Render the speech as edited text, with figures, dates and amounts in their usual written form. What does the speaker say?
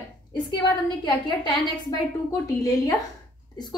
इसके बाद हमने क्या किया, tan x by 2 को t ले लिया, इसको।